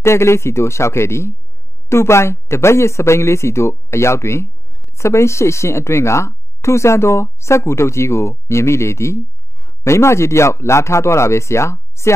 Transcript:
တဲကလေးဆီသို့လျှောက်ခဲ့သည်။သူပိုင်တပတ်ရစ်စပိန်ကလေးဆီသို့အရောက်တွင်စပိန်ရှစ်ရှင်းအတွင်းကထူးဆန်းသောစက္ကူထုပ်ကြီးကိုမြင်မိလေသည်။မိန်းမကြီးတယောက်လာထားသွားတာပဲဆရာ။ ဆရာ။